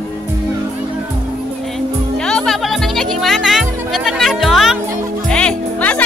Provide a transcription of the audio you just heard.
Coba berenangnya gimana? Ke tengah dong. Masa